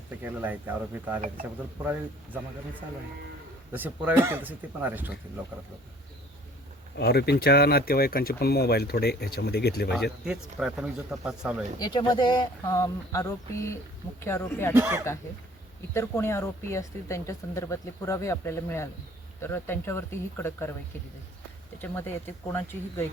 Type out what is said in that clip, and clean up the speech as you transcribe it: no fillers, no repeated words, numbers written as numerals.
केलेलं आहे, ते आरोपी आले, त्याच्याबद्दल पुरावे जमा करणे चालू आहे. जसे पुरावे येतील तसे ते पण अरेस्ट होतील लवकरात लवकर. आरोपींच्या नातेवाईकांचे पण मोबाईल थोडे ह्याच्यामध्ये घेतले पाहिजेत. तेच प्राथमिक जो तपास चालू आहे. याच्यामध्ये आरोपी, मुख्य आरोपी अटकेत आहे. इतर कोणी आरोपी असतील, त्यांच्या संदर्भातले पुरावे आपल्याला मिळाले तर त्यांच्यावरतीही कडक कारवाई केली जाईल. त्याच्यामध्ये याच्यात कोणाचीही गैर.